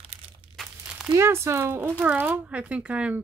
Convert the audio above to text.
Yeah, so overall, I think I'm